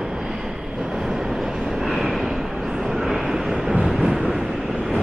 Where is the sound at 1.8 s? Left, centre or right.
Centre.